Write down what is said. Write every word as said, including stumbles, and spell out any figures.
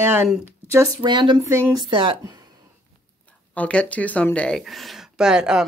And just random things that I'll get to someday. But um,